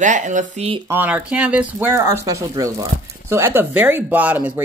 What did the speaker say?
That, and let's see on our canvas where our special drills are. So at the very bottom is where